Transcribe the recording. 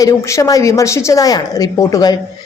രൂക്ഷമായി വിമർശിച്ചതായാണ് റിപ്പോർട്ടുകൾ.